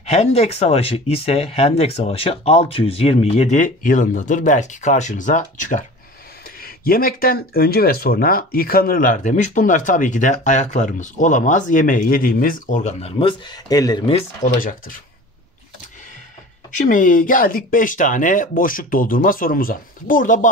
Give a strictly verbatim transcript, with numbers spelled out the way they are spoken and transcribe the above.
Hendek Savaşı ise Hendek Savaşı altı yüz yirmi yedi yılındadır. Belki karşınıza çıkar. Yemekten önce ve sonra yıkanırlar demiş. Bunlar tabii ki de ayaklarımız olamaz. Yemeği yediğimiz organlarımız, ellerimiz olacaktır. Şimdi geldik beş tane boşluk doldurma sorumuza. Burada